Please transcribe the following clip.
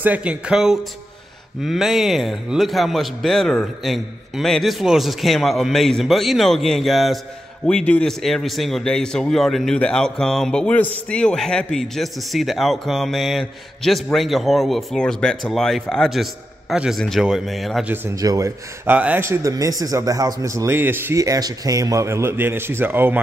Second coat. Man, look how much better. And man, this floor just came out amazing. But you know, again, guys, we do this every single day, so we already knew the outcome, but we're still happy just to see the outcome, man. Just bring your hardwood floors back to life. I just enjoy it, man. I just enjoy it. Actually, the missus of the house, Miss Liz, she actually came up and looked at it, and she said, oh my